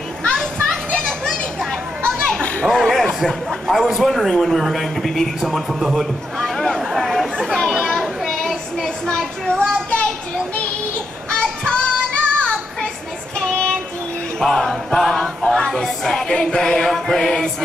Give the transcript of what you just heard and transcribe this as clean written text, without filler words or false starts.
I was talking to the hoodie guy. Okay. Oh, yes. I was wondering when we were going to be meeting someone from the hood. On the first day of Christmas, my true love gave to me a ton of Christmas candy. Bum, bum, on the second day of Christmas.